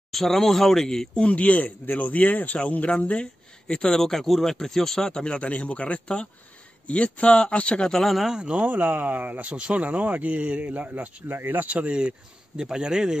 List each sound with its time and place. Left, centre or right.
0.1 s speech: centre
1.2 s speech: left
3.6 s speech: centre
8.0 s speech: centre
8.3 s speech: right
11.2 s speech: right
11.6 s speech: right